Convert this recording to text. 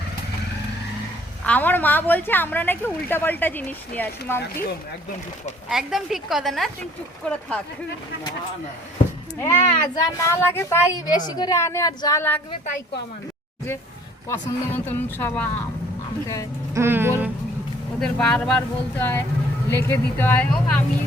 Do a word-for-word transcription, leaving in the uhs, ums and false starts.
আমার মা বলছে আমরা নাকি উল্টা পাল্টা জিনিস নিয়ে আসি। মাম্পি, একদম একদম ঠিক কথা। একদম ঠিক কথা না? তুই চুপ করে থাক। হ্যাঁ, যা না লাগে তাই বেশি করে আনে, আর যা লাগবে তাই কম আনে। যে পছন্দ মতন সব আ- আনতে হয়, বল- ওদের বারবার বলতে হয়, লিখে দিতে হয়। ও আমি।